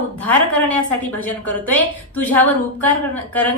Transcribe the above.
उद्धार करण्यासाठी भजन करतोय, तुझ्यावर उपकार.